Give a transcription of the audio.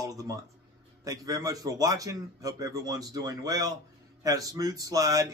Of the month. Thank you very much for watching. Hope everyone's doing well. Had a smooth slide.